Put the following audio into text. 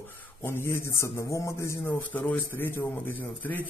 Он ездит с одного магазина во второй, с третьего магазина в третий.